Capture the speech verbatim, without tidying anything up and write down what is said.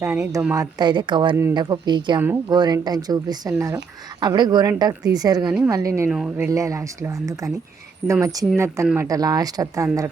కానీ ఇదో మా అత్త అయితే కవర్ నిండాకు పీకాము, గోరింట అని చూపిస్తున్నారు. అప్పుడే గోరింటాకు తీశారు కానీ మళ్ళీ నేను వెళ్ళా లాస్ట్లో, అందుకని. ఇదో మా చిన్న అత్త అనమాట, లాస్ట్ అత్త అందరు.